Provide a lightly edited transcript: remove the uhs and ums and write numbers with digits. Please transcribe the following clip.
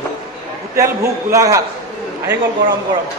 Hotel ভোগ গোলাঘাট আহি গ'ল গৰম গৰম।